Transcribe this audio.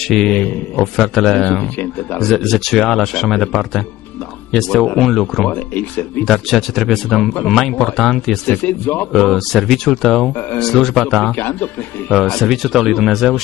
Și ofertele zeciuială și așa mai departe. Este un lucru, dar ceea ce trebuie să dăm mai important este serviciul tău, slujba ta, serviciul tău lui Dumnezeu.